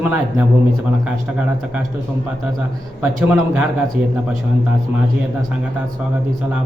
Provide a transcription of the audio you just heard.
मला यज्ञभूमीचं मला काष्टगाडाचा काष्ट सोमपात्राचा पश्चिमनम घारगाच यज्ञ पशुवंतास माझी यज्ञ सांगतात स्वागतीचा लाभ.